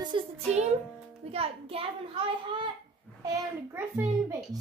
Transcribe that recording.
This is the team. We got Gavin hi-hat and Griffin bass.